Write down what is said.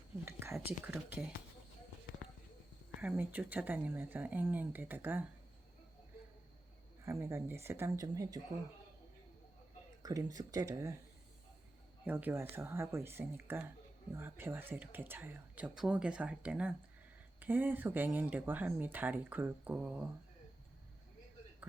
우리 가지 그렇게 할미 쫓아다니면서 앵앵대다가 할미가 이제 쓰담 좀 해주고 그림 숙제를 여기 와서 하고 있으니까 요 앞에 와서 이렇게 자요. 저 부엌에서 할 때는 계속 앵앵대고 할미 다리 긁고.